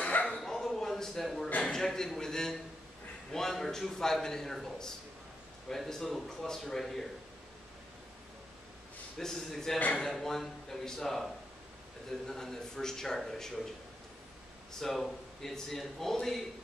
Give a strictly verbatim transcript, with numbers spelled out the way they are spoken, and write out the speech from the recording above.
All the ones that were injected within one or two five-minute intervals, right? This little cluster right here. This is an example of that one that we saw at the, on the first chart that I showed you. So it's in only.